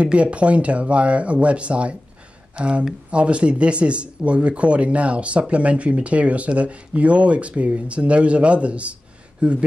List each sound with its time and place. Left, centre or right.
0.0 s speech: right